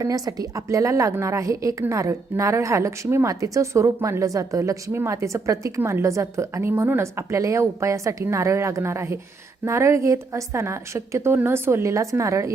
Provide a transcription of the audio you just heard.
करण्यासाठी आपल्याला लागणार आहे एक नारळ. नारळ हा लक्ष्मी मातेचं स्वरूप मानलं जातं, लक्ष्मी मातेचं प्रतीक मानलं जातं आणि म्हणूनच आपल्याला या उपायासाठी नारळ लागणार आहे. नारळ घेत असताना शक्यतो न सोललेलाच नारळ.